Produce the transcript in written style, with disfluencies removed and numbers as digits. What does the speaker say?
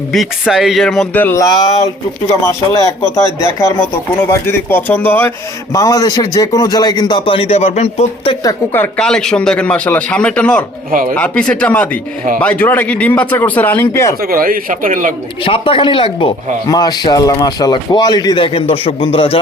Big সাইজের মধ্যে লাল টুকটুকা মাশাআল্লাহ, এক কথায় দেখার মতো। কোনো বার যদি পছন্দ হয় বাংলাদেশের যে কোনো জেলায় কিন্তু আপনারা নিতে পারবেন। প্রত্যেকটা কুকার কালেকশন দেখেন মাশাআল্লাহ। সামনেরটা নর হ্যাঁ ভাই। আর পিছেরটা মাদি। হ্যাঁ। ভাই জোড়াটা কি ডিম বাচ্চা করছে, রানিং পেয়ার? এই সপ্তাহে লাগবো। সপ্তাহখানি লাগবো। হ্যাঁ। মাশাআল্লাহ মাশাআল্লাহ, কোয়ালিটি দেখেন দর্শক বন্ধুরা, যারা।